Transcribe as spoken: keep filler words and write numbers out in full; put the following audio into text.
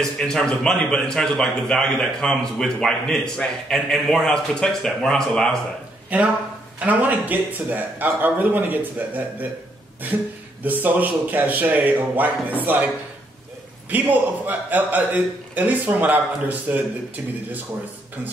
In terms of money, but in terms of like the value that comes with whiteness. Right. And and Morehouse protects that. Morehouse allows that. And I and I want to get to that. I, I really want to get to that. That that the social cachet of whiteness. Like people, uh, uh, at least from what I've understood to be the discourse concerning.